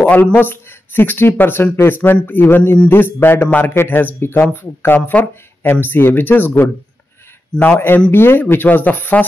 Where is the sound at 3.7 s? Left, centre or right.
Left.